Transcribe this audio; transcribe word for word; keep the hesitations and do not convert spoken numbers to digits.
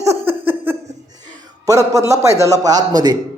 परत परत लपायचा, लपा आतमध्ये.